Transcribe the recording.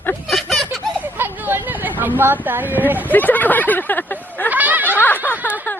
அம்மா தாயே.